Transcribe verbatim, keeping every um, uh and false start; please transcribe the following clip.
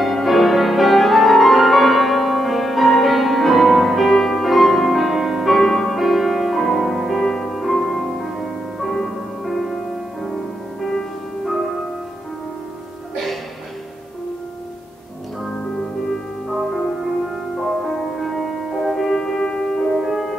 (no speech)